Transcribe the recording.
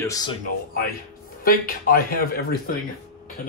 Signal. I think I have everything connected.